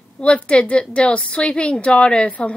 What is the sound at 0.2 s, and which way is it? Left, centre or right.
A woman's voice, left.